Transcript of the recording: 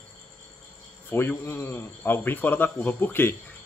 Foi algo bem fora da curva. Por quê?